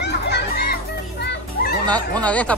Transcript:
Una de estas.